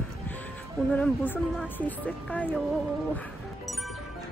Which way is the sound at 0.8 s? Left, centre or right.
Centre.